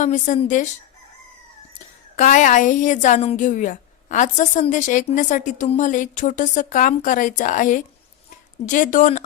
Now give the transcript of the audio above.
स्वामी संदेश काय आहे हे जाणून घेऊया. आजचा संदेश ऐकण्यासाठी तुम्हाला एक छोटंसं काम करायचं आहे, जे दोन.